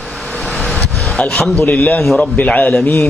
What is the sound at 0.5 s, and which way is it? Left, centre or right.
Vehicle, centre.